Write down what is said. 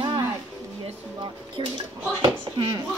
Yes, you are. Here we go. What?